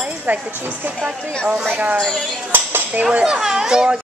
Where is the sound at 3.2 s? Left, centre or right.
Centre.